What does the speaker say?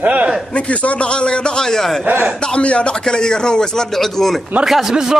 Ninkii soo dhacaa laga dhacayaahe, dhac miyaa dhac kale iiga ron, waysla dhicid uune. Markaas bislo.